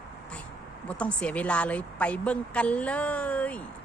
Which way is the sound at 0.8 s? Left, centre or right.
Centre.